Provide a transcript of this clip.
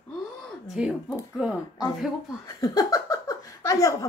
제육볶음. 아, 배고파. 빨리 하고 밥.